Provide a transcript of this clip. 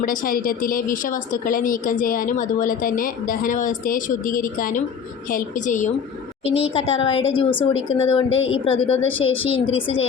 നമ്മുടെ ശരീരത്തിലെ വിഷവസ്തുക്കളെ നീക്കം ചെയ്യാനും അതുപോലെ തന്നെ ദഹന വ്യവസ്ഥയെ ശുദ്ധീകരിക്കാനും ഹെൽപ്പ് ചെയ്യും. പിന്നെ ഈ കറ്റാർവാഴയുടെ ജ്യൂസ് കുടിക്കുന്നത് കൊണ്ട് ഈ പ്രതിരോധ ശേഷി ഇൻക്രീസ് ചെയ്യാൻ.